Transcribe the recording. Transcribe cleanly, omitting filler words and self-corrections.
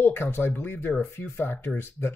Council, I believe there are a few factors that